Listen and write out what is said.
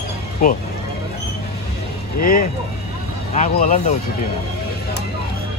को? ए, आएको होला नि त ऊ छुट्टीमा।